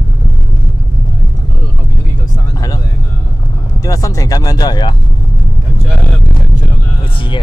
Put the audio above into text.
嗰度後邊嗰幾嚿山好靚啊！點解心情緊唔緊張嚟㗎？緊張緊張啊！好似嘅。